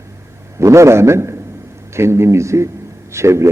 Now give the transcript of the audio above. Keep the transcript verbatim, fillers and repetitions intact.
Buna rağmen kendimizi çevre